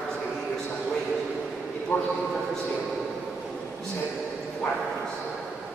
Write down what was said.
Seguir esas huellas y por su intercesión ser fuertes.